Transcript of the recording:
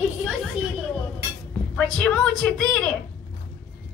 И все сидру. Почему 4?